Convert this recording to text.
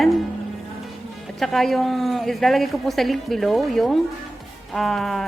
At saka yung, ilalagay ko po sa link below yung